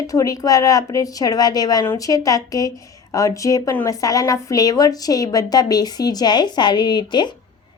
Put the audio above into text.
થોડીક વાર આપણે ચડવા દેવાનું છે, તાકે જે પણ મસાલાના ફ્લેવર છે એ બધા બેસી જાય સારી રીતે.